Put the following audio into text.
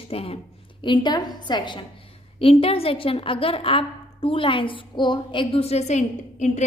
हैं। Intersection, intersection अगर आप टू लाइंस को एक दूसरे से।